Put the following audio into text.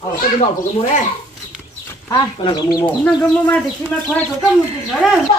Koj tus npam kuv mus ne. Koj mus, noj nkawd mus mas tiam sis mas kuv hais kom koj mus tim ntawd na.